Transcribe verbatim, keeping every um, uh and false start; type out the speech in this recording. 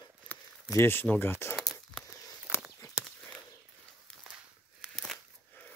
Wieś Nogat.